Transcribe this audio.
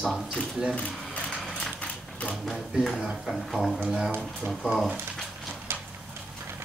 30 เล่ม เราได้พิจารณากลั่นกรองกันแล้วเราก็